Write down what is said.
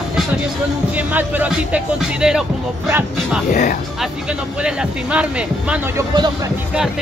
Está bien, pronuncié mal, pero a ti te considero como práctima. Así que no puedes lastimarme. Mano, yo puedo practicarte.